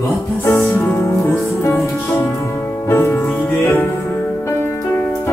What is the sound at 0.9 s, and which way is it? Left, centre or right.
Music, left.